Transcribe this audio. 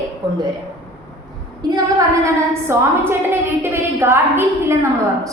കൊണ്ടുവരാം. ഇനി നമ്മൾ പറഞ്ഞതാണ് സ്വാമി ചേട്ടന്റെ വീട്ടുപേര് ഗാഡ്ഗിൽ ഹിൽ എന്ന് നമ്മൾ പറഞ്ഞു.